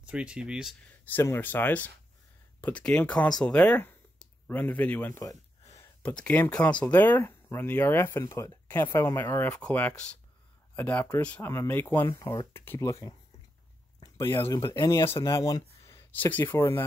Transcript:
Three TVs, similar size. Put the game console there, run the video input. Put the game console there, run the RF input. Can't find one of my RF coax adapters. I'm going to make one or keep looking. But yeah, I was going to put NES on that one, 64 on that.